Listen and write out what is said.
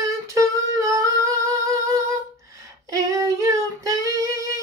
Too long, and you think.